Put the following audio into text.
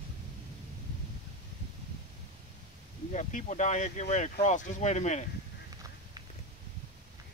You got people down here getting ready to cross. Just wait a minute.